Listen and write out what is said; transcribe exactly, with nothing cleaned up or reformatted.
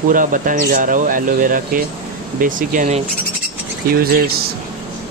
पूरा बताने जा रहा हूँ एलोवेरा के बेसिक यानी यूजेस।